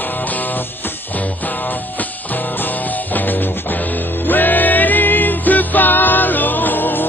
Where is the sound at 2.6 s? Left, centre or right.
Left.